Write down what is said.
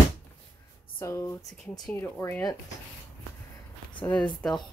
So to continue to orient, so that is the